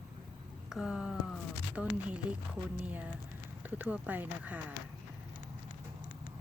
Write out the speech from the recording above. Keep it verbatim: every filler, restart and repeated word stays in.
ก็ ต้นเฮลิโคเนียทั่วๆไปนะคะ